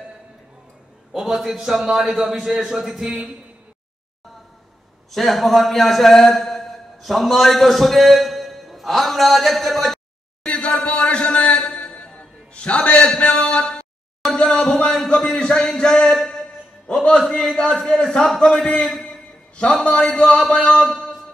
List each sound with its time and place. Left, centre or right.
1.1 s a man's voice: centre
5.1 s a man's voice: centre
10.4 s a sound: left
12.1 s music: centre
14.3 s a sound: centre
16.9 s a man's voice: left